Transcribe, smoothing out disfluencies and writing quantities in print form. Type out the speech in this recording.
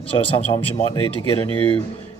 So sometimes you might need to get a new